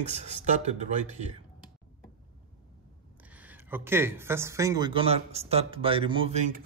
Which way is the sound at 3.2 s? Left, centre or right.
Centre.